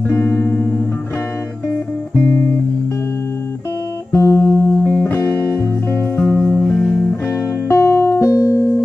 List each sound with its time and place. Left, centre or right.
0.1 s music: left
4.2 s music: left
6.7 s music: centre
7.6 s music: left